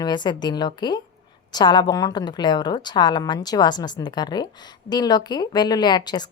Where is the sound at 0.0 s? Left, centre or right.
Centre.